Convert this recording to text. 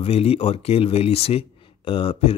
Valley और केल valley से फिर।